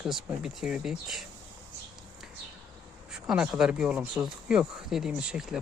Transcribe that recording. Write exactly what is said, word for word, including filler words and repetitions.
Kısmı bitirdik. Şu ana kadar bir olumsuzluk yok. Dediğimiz şekilde.